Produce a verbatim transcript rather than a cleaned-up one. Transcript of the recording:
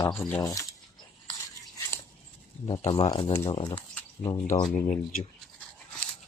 Dahon na natamaan na ng ano, ng downy mildew.